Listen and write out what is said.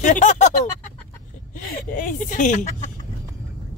No! Daisy.